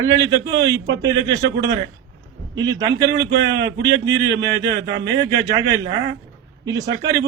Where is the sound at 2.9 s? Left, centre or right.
Right.